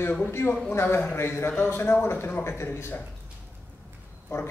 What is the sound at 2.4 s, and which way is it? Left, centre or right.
Speech, left.